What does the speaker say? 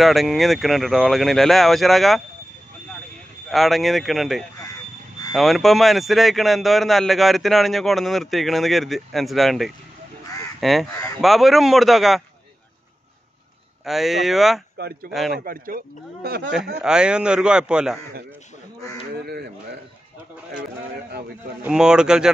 അടങ്ങി നിക്കണുണ്ട് കേട്ടോ, വളകണില്ല അല്ലേ അവശരാക? അടങ്ങി നിക്കണുണ്ട്. അവനിപ്പോ മനസ്സിലായിക്കണ എന്തോ ഒരു നല്ല കാര്യത്തിനാണ് ഞാൻ കൊണ്ടുവന്ന് നിർത്തിക്കണെന്ന് കരുതി മനസ്സിലാകണ്ട്. ബാബു ഒരു ഉമ്മ കൊടുത്തോക്കാ. അയ്യോ ആണ്, അതിനൊന്നും ഒരു കുഴപ്പമില്ല. ഉമ്മ കൊടുക്കൽ.